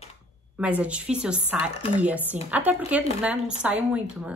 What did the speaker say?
Mas é difícil sair assim. Até porque, né, não saio muito, mas.